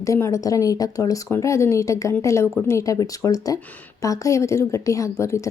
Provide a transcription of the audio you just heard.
ಮುದ್ದೆ ಮಾಡೋ ಥರ ನೀಟಾಗಿ ತೊಳಸ್ಕೊಂಡ್ರೆ ಅದು ನೀಟಾಗಿ ಗಂಟೆಲ್ಲವೂ ಕೂಡ ನೀಟಾಗಿ ಬಿಡಿಸ್ಕೊಳ್ಳುತ್ತೆ. ಪಾಕ ಯಾವತ್ತಿದ್ರೂ ಗಟ್ಟಿ ಹಾಕ್ಬಾರ್ದು. ಈ ಥರ.